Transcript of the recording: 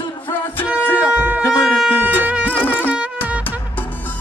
Français, the DJ.